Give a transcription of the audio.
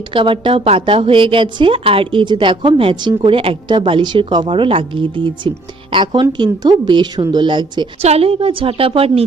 কাভারটাও পাতা হয়ে গেছে। আর এই যে দেখো ম্যাচিং করে একটা বালিশের কভারও লাগিয়ে দিয়েছি, এখন কিন্তু বেশ সুন্দর লাগছে। চলো এবার ঝটাপট।